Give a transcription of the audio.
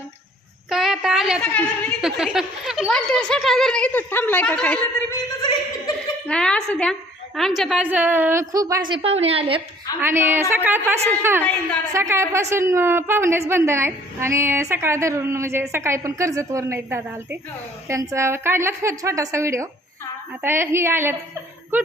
काय आता आल्यात म्हणते सकाळ धरून इथंच थांबलाय का काय? नाही, असू द्या. आमच्यात आज खूप असे पाहुणे आलेत आणि सकाळपासून पाहुणेच बंद नाहीत. आणि सकाळ धरून म्हणजे सकाळी पण कर्जतवरून एक दादा आलते, त्यांचा काढला छोटासा व्हिडिओ. आता ही आल्यात.